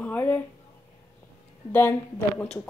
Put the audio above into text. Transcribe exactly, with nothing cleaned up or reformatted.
Harder. Then they're going to.